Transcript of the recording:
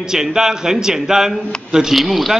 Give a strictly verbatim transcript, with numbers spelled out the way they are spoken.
简单，很简单的题目，但。